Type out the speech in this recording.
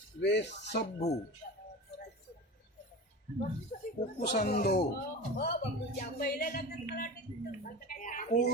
Vessabhu, Kakusandho.